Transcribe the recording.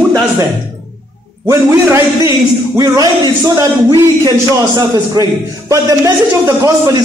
Who does that? When we write things, we write it so that we can show ourselves as great. But the message of the gospel is